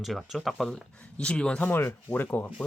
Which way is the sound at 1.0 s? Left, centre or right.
Left.